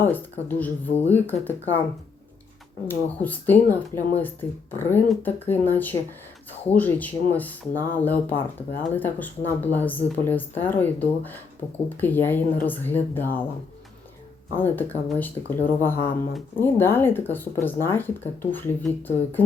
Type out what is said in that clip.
Ось така дуже велика така хустина в плямистий принт такий, наче схожий чимось на леопардовий. Але також вона була з поліестеру, і до покупки я її не розглядала. Але така, бачите, кольорова гамма. І далі така суперзнахідка, туфлі від